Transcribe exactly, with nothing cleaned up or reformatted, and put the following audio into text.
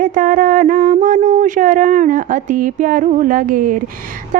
તારા નામનું શરણ અતિ પ્યારું લાગે રે.